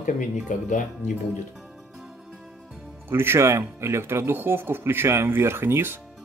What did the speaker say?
Никогда не будет. Включаем электродуховку, включаем вверх-вниз.